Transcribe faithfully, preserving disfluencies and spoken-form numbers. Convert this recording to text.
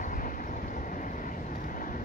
(no speech)